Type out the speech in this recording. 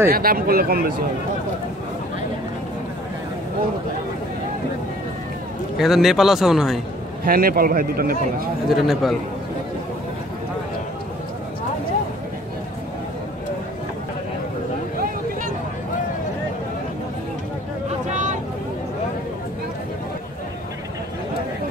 দাম করলে কম বেশি হবে। এটা নেপাল আছে মনে হয়। হ্যাঁ নেপাল ভাই, দুটো নেপাল আছে। দুটো নেপাল।